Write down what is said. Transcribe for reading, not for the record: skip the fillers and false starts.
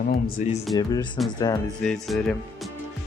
Kanalımızı izleyebilirsiniz değerli izleyicilerim.